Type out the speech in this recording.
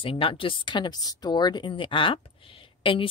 Not just kind of stored in the app. And you